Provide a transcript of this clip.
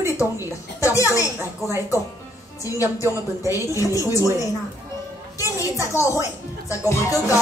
你同意啦。对呢。来，我共你讲，真严重的问题，你今年几岁？今年15岁。 15岁阁。